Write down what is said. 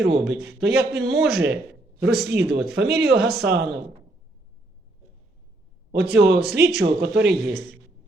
Робить, то як він може розслідувати фамілію Гасанов, оцього слідчого, який є?